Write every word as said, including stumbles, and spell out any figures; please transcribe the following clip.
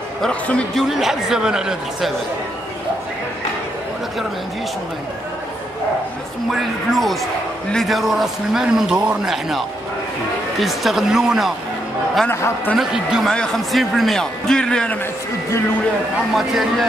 راه خصهم يديو لي الحبس دابا أنا على هذا الحساب هذا، ولكن راه ما عنديش ما غندير. الناس هما الفلوس اللي داروا راس المال من ظهورنا حنا كيستغلونا. أنا حاط هنا كيديو معايا خمسين في المية، دير لي أنا مع السعود ديال الولاد مع ال matériel.